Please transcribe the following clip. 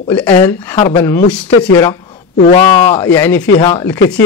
الآن حربا مستترة ويعني فيها الكثير.